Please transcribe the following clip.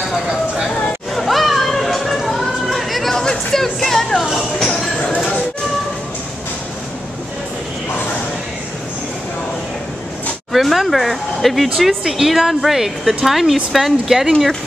Oh, it all looks so good. Remember, if you choose to eat on break, the time you spend getting your